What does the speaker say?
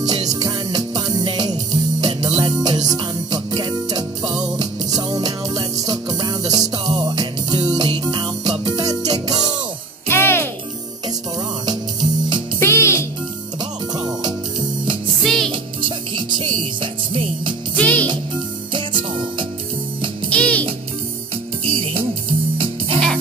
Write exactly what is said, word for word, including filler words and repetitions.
Is kinda funny, then the letters unforgettable. So now let's look around the store and do the alphabetical. A is for art. B the ball crawl. C Chuck E. Cheese, that's me. D dance hall. E eating. F.